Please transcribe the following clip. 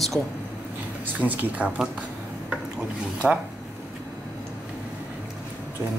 Svinjski kapak od buta. To je.